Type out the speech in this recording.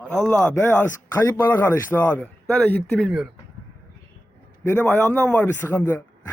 Allah beyaz kayıplara karıştı abi. Nereye gitti bilmiyorum. Benim ayağımdan var bir sıkıntı.